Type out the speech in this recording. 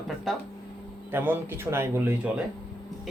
চ্যাপ্টারটা তেমন কিছু নাই বললেই চলে।